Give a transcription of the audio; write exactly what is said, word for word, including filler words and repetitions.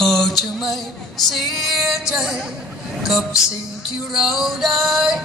ก็จะไม่เสียใจ กับสิ่งที่เราได้